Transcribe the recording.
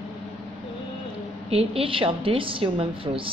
In each of these human fruits,